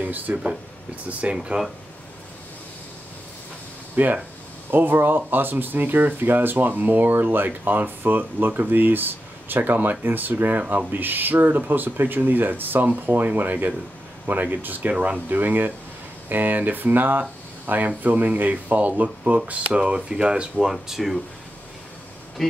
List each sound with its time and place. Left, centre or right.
0.0 s speech: right
3.9 s speech: right; by 20.7 s centre
20.7 s speech: centre
22.4 s speech: centre